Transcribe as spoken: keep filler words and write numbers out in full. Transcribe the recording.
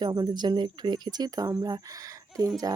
আমাদের জন্য একটু রেখেছি। তো আমরা তিন চার।